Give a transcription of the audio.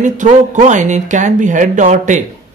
When you throw a coin, it can be head or tail.